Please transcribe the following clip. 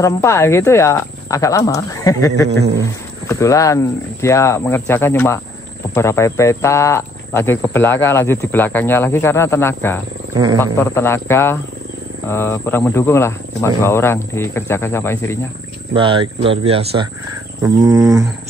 Rempah gitu ya agak lama. Kebetulan dia mengerjakan cuma beberapa petak, lanjut ke belakang, lanjut di belakangnya lagi karena tenaga. Faktor tenaga kurang mendukung lah, cuma dua orang dikerjakan sama istrinya. Baik, luar biasa.